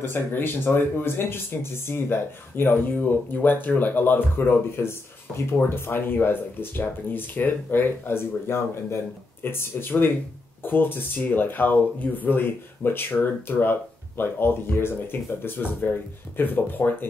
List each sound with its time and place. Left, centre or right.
0.0 s speech: left